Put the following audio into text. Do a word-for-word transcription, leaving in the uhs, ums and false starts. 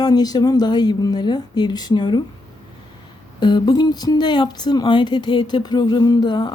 An yaşamam daha iyi bunları diye düşünüyorum. Bugün içinde yaptığım A Y T T Y T programında.